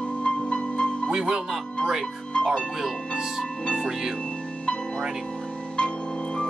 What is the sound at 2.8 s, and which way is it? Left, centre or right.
Speech, centre.